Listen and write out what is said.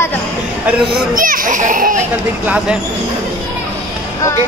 अरे रुक रुक, कल तेरी क्लास है। ओके।